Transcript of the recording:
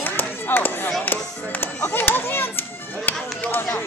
Oh, no. Okay, hold hands. Oh, no.